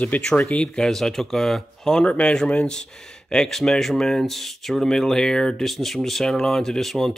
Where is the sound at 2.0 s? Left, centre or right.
Left; by 7.1 s centre.